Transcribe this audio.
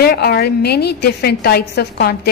There are many different types of contact.